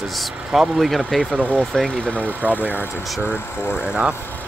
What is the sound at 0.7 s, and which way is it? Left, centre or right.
Speech, centre.